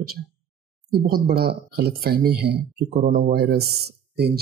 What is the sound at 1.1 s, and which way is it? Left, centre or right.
Speech, right.